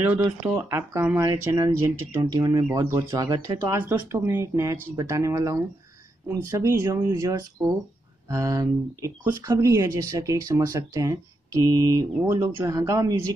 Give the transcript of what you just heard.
Hello दोस्तों, आपका हमारे चैनल जेनटेक 21 में बहुत बहुत स्वागत है। तो आज दोस्तों मैं एक नया चीज़ बताने वाला हूँ। उन सभी जो यूजर्स को एक खुशखबरी है, जैसा कि एक समझ सकते हैं कि वो लोग जो है हंगामा म्यूजिक।